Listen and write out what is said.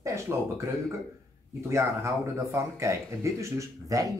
Best lopen kreuken. Italianen houden daarvan. Kijk, en dit is dus wijn.